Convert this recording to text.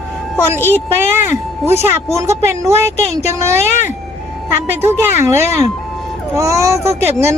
ขนอิฐไปอ่ะอุ้ยฉาบปูนก็เป็นด้วยเก่งจังเลยอ่ะ ทำเป็นทุกอย่างเลยอ่ะ โอ้ก็เก็บเงิน